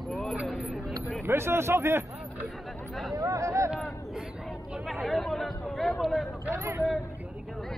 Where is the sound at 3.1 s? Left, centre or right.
Right.